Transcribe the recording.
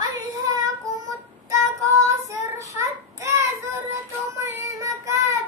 ألهاكم التكاثر حتى زرتم المقابر.